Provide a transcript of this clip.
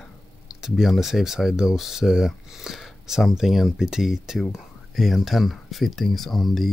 To be on the safe side, those something NPT to AN10 fittings on the